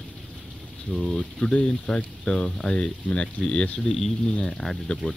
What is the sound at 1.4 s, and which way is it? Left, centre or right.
Speech, left.